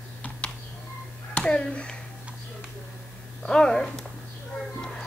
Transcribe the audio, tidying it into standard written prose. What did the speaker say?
M R.